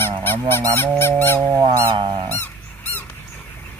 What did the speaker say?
มะม่วงมะม่วง